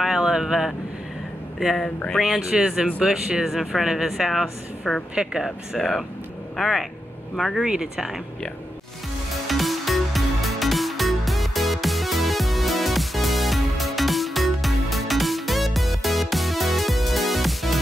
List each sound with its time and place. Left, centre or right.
0.0 s vehicle: centre
2.1 s speech: centre
2.5 s speech: centre
5.8 s speech: centre
7.6 s speech: centre
9.5 s music: centre